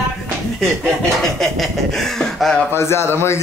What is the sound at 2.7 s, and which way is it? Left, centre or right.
Speech, left.